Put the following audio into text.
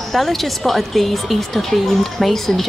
Bella's just spotted these Easter themed mason